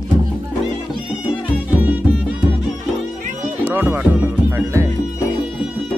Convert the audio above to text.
Front ବାଟ ଖାଇଲେ।